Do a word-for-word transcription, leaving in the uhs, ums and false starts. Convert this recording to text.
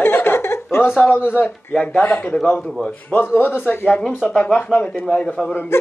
او سلام دوستا، یک ده دقیقه دیگه تو باش. باز او دوستا یک نیم ساعت وقت نمیتین من یک دفعه برم.